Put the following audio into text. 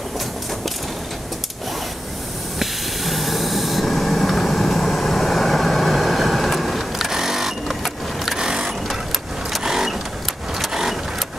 (no speech)